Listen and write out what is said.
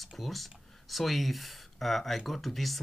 Schools. So if I go to this